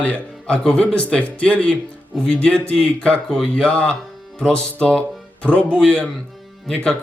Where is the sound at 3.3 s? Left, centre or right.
Centre.